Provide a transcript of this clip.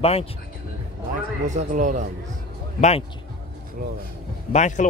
Bank. Bank bo'lsa qilaveramiz. Bank. Qilaveramiz. Bank qilib.